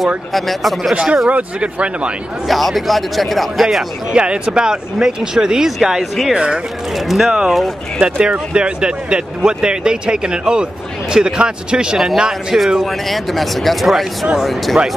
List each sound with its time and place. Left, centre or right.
0.3 s a man's voice: centre
1.3 s speech: right
2.4 s a man's voice: centre
4.1 s a man's voice: centre
7.2 s a man's voice: centre
12.8 s a man's voice: centre